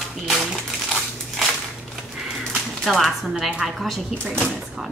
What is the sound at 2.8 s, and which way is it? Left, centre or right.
Speech, centre.